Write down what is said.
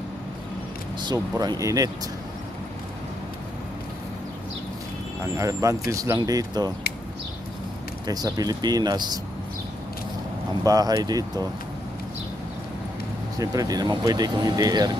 Sobrang init. Ang advantage lang dito kaysa Pilipinas, ang bahay dito, siyempre di naman pwede kung hindi air.